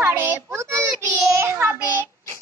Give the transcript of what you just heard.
ঘরে পুতুল বিয়ে হবে।